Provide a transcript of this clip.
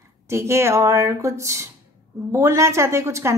ठीक है, और कुछ बोलना चाहते हैं, कुछ।